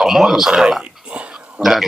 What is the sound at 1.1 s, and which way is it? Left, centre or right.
Burping, right.